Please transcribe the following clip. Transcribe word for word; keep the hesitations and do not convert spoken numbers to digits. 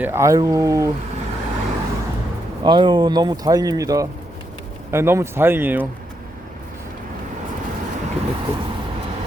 아유, 아유, 너무 다행입니다. 아니, 너무 다행이에요. 이렇게 놓고.